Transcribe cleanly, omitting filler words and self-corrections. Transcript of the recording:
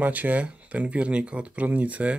Macie ten wirnik od prądnicy.